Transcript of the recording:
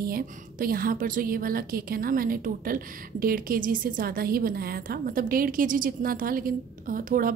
है। तो यहाँ पर जो ये वाला केक है ना, मैंने टोटल 1.5 kg से ज़्यादा ही बनाया था, मतलब 1.5 kg जितना था, लेकिन थोड़ा।